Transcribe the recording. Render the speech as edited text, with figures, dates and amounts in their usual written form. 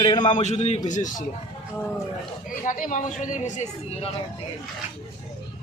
এখানে মা মহিষমর্দিনী ভেসে এসেছিল। এই ঘাটে মা মহিষমর্দিনী ভেসে এসেছিল রানাঘাট থেকে।